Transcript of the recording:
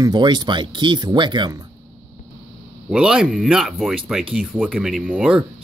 Voiced by Keith Wickham. Well, I'm not voiced by Keith Wickham anymore.